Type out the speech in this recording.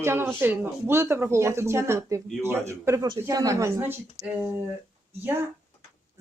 Тетяна Васильівна, будете враховувати думку колективу? Іванівна. Перепрошую, Тетяна Іванівна. Значить, я